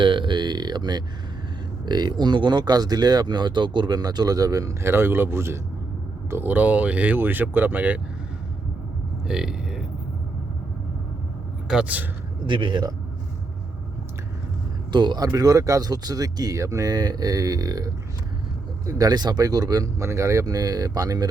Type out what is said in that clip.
এই আপনি এই অন্য কোনো কাজ দিলে আপনি হয়তো করবেন না, চলে যাবেন। হেরাও এগুলো বুঝে, তো ওরাও ওই হিসাব করে আপনাকে এই কাজ দিবে হেরা। তো আরবির ঘরের কাজ হচ্ছে যে কি, আপনি এই গাড়ি সাফাই করবেন, মানে গাড়ি আপনি পানি মেরে।